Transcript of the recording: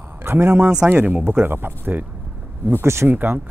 カメラマンさんよりも僕らがパッて向く瞬間。